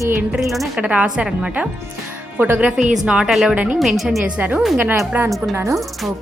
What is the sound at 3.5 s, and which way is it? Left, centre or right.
Speech, centre.